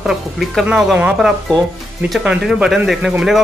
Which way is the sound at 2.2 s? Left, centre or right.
Centre.